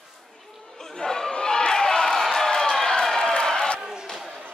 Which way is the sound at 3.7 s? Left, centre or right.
Right.